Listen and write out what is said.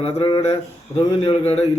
ಅದರೊಳಗಡೆ ರೆವಿನ್ಯೂ ಒಳಗಡೆ.